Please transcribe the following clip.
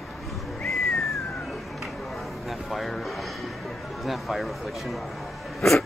Isn't that fire? Isn't that fire affliction?